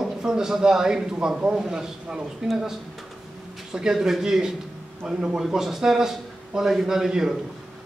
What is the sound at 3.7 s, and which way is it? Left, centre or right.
A man's voice, centre.